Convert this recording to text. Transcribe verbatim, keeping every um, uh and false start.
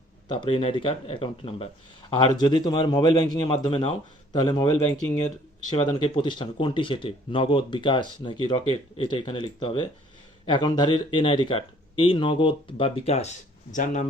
তারপরে NID card, account number. আর যদি তোমার মোবাইল ব্যাংকিংয়ের মাধ্যমে নাও, তাহলে মোবাইল ব্যাংকিংয়ের সেবাদানকারী প্রতিষ্ঠান কোনটি সেটি, নগদ, বিকাশ নাকি রকেট, এটা এখানে লিখতে হবে। অ্যাকাউন্টধারীর এনআইডি কার্ড, এই নগদ বা বিকাশ যার নাম।